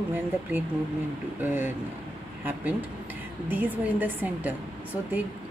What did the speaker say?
When the plate movement happened, these were in the center, so they